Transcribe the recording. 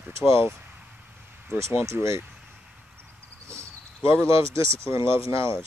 12, verse 1 through 8. Whoever loves discipline loves knowledge,